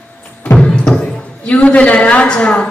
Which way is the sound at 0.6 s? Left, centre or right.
Centre.